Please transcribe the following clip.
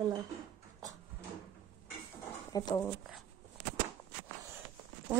Это.